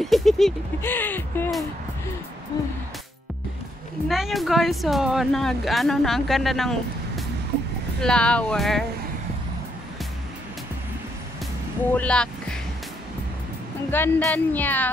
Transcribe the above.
Tingnan nyo guys, oh, nag ano na, ang ganda ng flower. Bulak. Ang ganda niya.